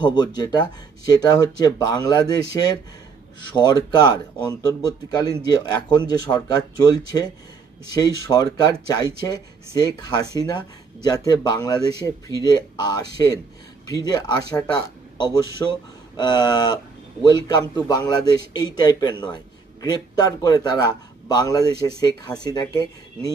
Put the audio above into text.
খবর যেটা, সেটা হচ্ছে বাংলাদেশের সরকার, অন্তর্বর্তীকালীন যে এখন যে সরকার চলছে, সেই সরকার চাইছে শেখ হাসিনা যাতে বাংলাদেশে ফিরে আসেন। ফিরে আসাটা অবশ্য welcome to Bangladesh এই টাইপের নয়, গ্রেপ্তার করে তারা বাংলাদেশে শেখ হাসিনাকে নিয়ে।